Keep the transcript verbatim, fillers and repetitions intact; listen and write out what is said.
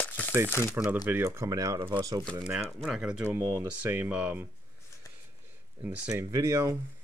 So stay tuned for another video coming out of us opening that. We're not gonna do them all in the same um, in the same video.